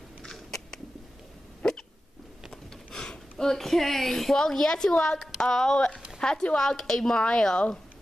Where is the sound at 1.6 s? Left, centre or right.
Left.